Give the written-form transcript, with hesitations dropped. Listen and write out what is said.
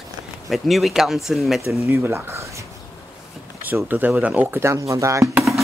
Met nieuwe kansen, met een nieuwe lach. Zo, dat hebben we dan ook gedaan vandaag.